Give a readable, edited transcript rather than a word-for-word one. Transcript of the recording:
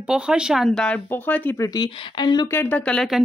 बहुत शानदार, बहुत ही pretty and look at the colour।